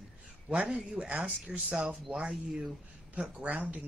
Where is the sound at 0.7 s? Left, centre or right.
Right.